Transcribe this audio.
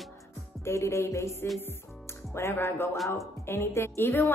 Day-to-day basis, whenever I go out, anything. Even